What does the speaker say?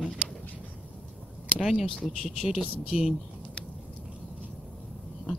В крайнем случае через день. А